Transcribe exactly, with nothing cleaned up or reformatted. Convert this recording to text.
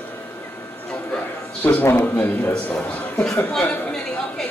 It's just one of many, that's all. Just one of many. Okay.